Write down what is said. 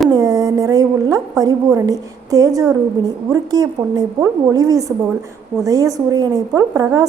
நிறைவுள்ள பரிபூரணி, தேஜோரூபிணி, உருக்கிய பொன்னை போல் ஒளி வீசுபவள், உதய சூரியனைப் போல்.